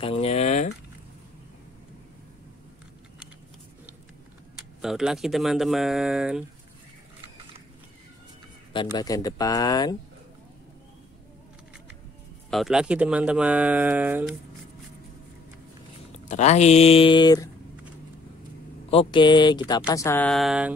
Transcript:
Belakangnya baut lagi teman-teman. Ban bagian depan baut lagi teman-teman. Terakhir. Oke, kita pasang.